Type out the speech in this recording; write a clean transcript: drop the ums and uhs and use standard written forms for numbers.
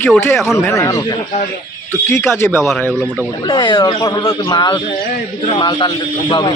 কি ওঠে এখন ভ্যানে? তো কি কাজে ব্যবহার হয় এগুলো মোটামুটি? অল্প স্বল্প একটু মাল টাল।